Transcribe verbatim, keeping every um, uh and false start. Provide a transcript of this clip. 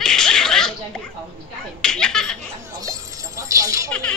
佢嘅血糖而家係五點四，醫生講，如果再高。